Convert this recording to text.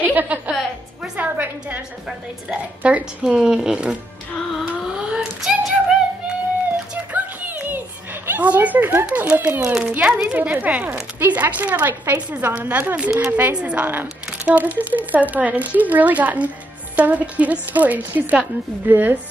But we're celebrating Taylor Swift's birthday today. 13. Gingerbread Man! It's your cookies! It's Oh, those are different looking ones. Yeah, these are different. These actually have like faces on them. The other ones didn't have faces on them. No, this has been so fun. And she's really gotten some of the cutest toys. She's gotten this.